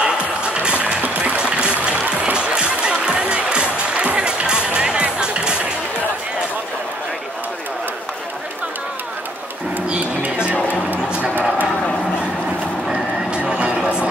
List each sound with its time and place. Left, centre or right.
0.0 s music: right
12.8 s vehicle: centre